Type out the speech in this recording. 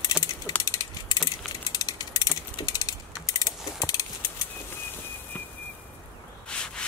(no speech)